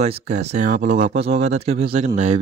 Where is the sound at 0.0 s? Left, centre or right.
Right.